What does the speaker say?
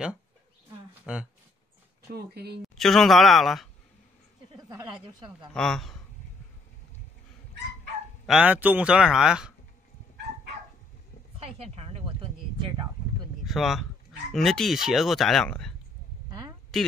行。嗯。中午可以给你。就剩咱俩了。就是咱俩就剩咱俩。啊。哎，中午整点啥呀？菜现成的，我炖的，今儿早上炖的。是吧？你那地里茄子给我摘两个呗。啊。地里。